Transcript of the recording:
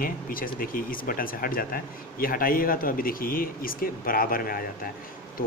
है, पीछे से देखिए इस बटन से हट जाता है। ये हटाइएगा तो अभी देखिए ये इसके बराबर में आ जाता है। तो।